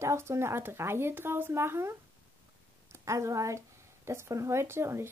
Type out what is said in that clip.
Da auch so eine Art Reihe draus machen. Also halt das von heute und ich.